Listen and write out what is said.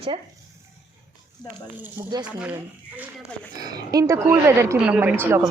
ముగ్గేస్తుంది చూడండి. ఇంత కూల్ వెదర్కి మనకు మంచిగా ఒక.